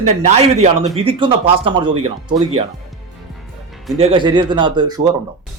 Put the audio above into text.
ന്യായവിധിയാണെന്ന് വിധിക്കുന്ന പാസ്റ്റർമാർ ചോദിക്കുകയാണ്. നിന്റെയൊക്കെ ശരീരത്തിനകത്ത് ഷുഗർ ഉണ്ടോ?